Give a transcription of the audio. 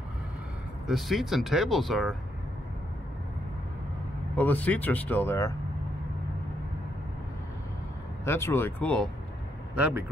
The seats and tables are, well, the seats are still there. That's really cool. That'd be